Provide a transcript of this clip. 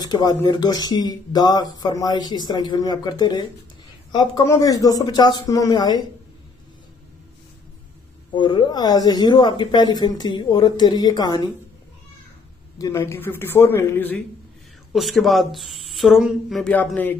उसके बाद निर्दोषी, दाग, फरमाइश, इस तरह की फिल्में आप करते रहे। आप कमोबेश 250 फिल्मों में आए और as a hero आपकी पहली फिल्म थी औरत तेरी ये कहानी, जो 1954 में रिलीज हुई। उसके बाद सुरंग में भी आपने।